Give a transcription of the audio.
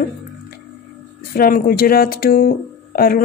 From Gujarat to Arunachal.